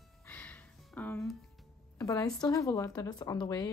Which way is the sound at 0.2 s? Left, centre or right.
Centre.